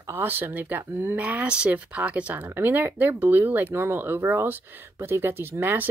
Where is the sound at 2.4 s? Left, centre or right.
Right.